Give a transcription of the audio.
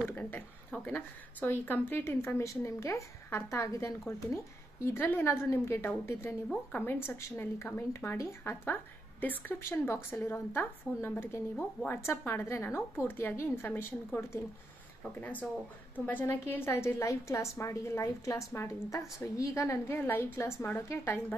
3 ಗಂಟೆ, ಓಕೆನಾ? ಸೊ ಈ ಕಂಪ್ಲೀಟ್ ಇನ್ಫಾರ್ಮೇಷನ್ ನಿಮಗೆ ಅರ್ಥ ಆಗಿದೆ ಅಂದ್ಕೊಳ್ತೀನಿ. ಇದರಲ್ಲಿ ಏನಾದರೂ ನಿಮಗೆ ಡೌಟ್ ಇದ್ದರೆ ನೀವು ಕಮೆಂಟ್ ಸೆಕ್ಷನಲ್ಲಿ ಕಮೆಂಟ್ ಮಾಡಿ, ಅಥವಾ ಡಿಸ್ಕ್ರಿಪ್ಷನ್ ಬಾಕ್ಸಲ್ಲಿರೋಂಥ ಫೋನ್ ನಂಬರ್ಗೆ ನೀವು ವಾಟ್ಸಪ್ ಮಾಡಿದ್ರೆ ನಾನು ಪೂರ್ತಿಯಾಗಿ ಇನ್ಫಾರ್ಮೇಷನ್ ಕೊಡ್ತೀನಿ, ಓಕೆನಾ? ಸೊ ತುಂಬ ಜನ ಕೇಳ್ತಾ ಇದ್ರಿ ಲೈವ್ ಕ್ಲಾಸ್ ಮಾಡಿ, ಲೈವ್ ಕ್ಲಾಸ್ ಮಾಡಿ ಅಂತ. ಸೊ ಈಗ ನನಗೆ ಲೈವ್ ಕ್ಲಾಸ್ ಮಾಡೋಕ್ಕೆ ಟೈಮ್.